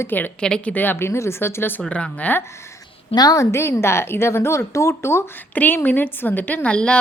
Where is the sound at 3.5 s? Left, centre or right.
Left.